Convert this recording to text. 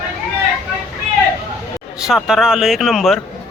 सातारा आलं एक नंबर.